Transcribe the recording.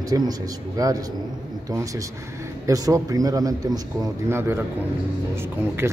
Entremos a esos lugares, ¿no? Entonces, eso primeramente hemos coordinado era con lo que es.